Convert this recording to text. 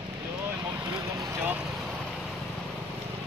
Yo, ngom suruk ngom chok.